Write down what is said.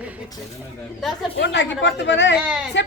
কোনটা কি পড়তে পারে?